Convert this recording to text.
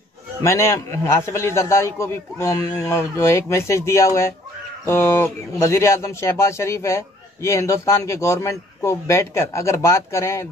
मैंने आसिफ अली जरदारी को भी जो एक मैसेज दिया हुआ है, तो वज़ीर आज़म शहबाज शरीफ है, ये हिंदुस्तान के गवर्नमेंट को बैठकर अगर बात करें।